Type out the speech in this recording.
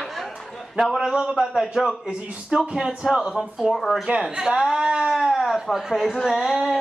Now, what I love about that joke is you still can't tell if I'm for or against. Ah, fuck faces.